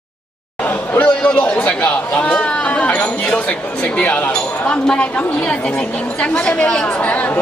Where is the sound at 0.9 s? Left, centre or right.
Left.